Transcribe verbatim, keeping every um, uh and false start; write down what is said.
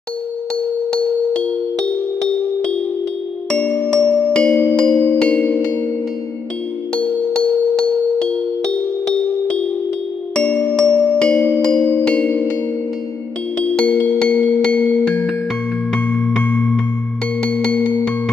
(no speech)